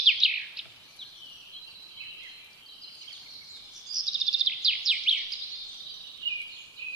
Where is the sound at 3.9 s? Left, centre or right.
Right.